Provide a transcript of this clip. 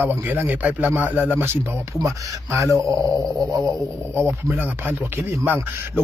Wangena ngepipe lamasimba, waphuma ngalo, waphumela ngaphandle, wagila imanga.